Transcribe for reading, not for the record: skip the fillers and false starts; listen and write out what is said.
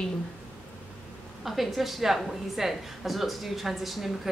I think especially like what he said has a lot to do with transitioning, because.